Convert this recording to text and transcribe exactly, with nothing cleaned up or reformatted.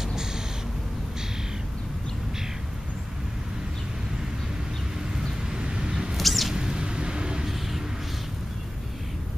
(no speech)